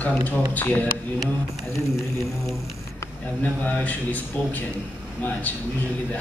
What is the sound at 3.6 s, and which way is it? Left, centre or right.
A man's voice, left.